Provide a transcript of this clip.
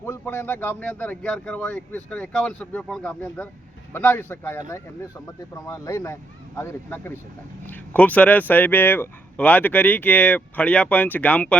કુલ પણ એના ગામની અંદર 11 કરવા, 21 કરવા, 51 સભ્યો પણ ગામની અંદર બનાવી શકાય અને એમની સંમતિ પ્રમાણે લઈને આવી રીતના કરી શકાય. ખૂબ સરસ સાહેબે વાત કરી કે ફળિયા પંચ, ગામ પંચ.